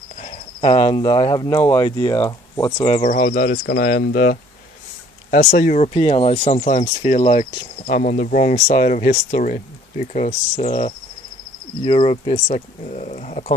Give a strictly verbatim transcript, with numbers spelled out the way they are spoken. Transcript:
And I have no idea whatsoever how that is gonna end. Uh, as a European, I sometimes feel like I'm on the wrong side of history because uh, Europe is a, uh, a.